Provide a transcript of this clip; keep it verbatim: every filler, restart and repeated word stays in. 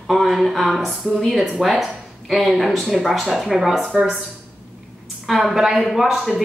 On um, a spoolie that's wet, and I'm just gonna brush that through my brows first. Um, but I had watched the